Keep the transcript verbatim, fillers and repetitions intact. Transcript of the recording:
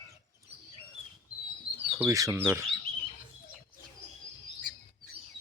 খুবই সুন্দর।